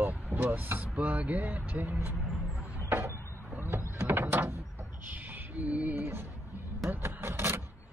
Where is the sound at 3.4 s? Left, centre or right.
Right.